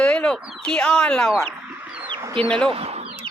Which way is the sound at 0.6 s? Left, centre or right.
Centre.